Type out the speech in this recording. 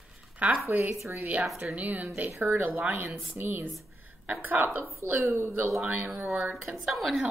Halfway through the afternoon, they heard a lion sneeze. "I've caught the flu," the lion roared. "Can someone help